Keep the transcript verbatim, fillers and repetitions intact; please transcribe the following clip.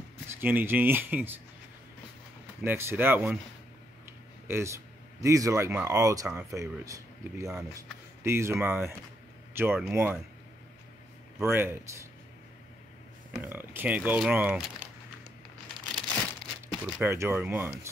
Skinny jeans. Next to that one is, these are like my all-time favorites, to be honest. These are my Jordan one Breds. You know, you can't go wrong with a pair of Jordan ones.